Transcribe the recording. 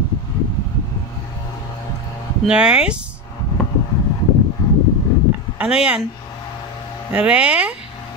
Nurse? Ano yan? Re?